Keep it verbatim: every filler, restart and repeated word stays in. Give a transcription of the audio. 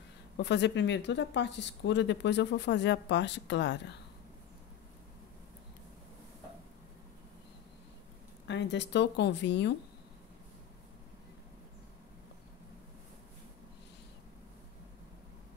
Vou fazer primeiro toda a parte escura, depois eu vou fazer a parte clara. Ainda estou com vinho.